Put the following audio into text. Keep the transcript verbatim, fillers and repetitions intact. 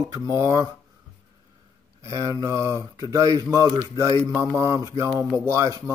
Tomorrow. And uh, today's Mother's Day. My mom's gone. My wife's mom.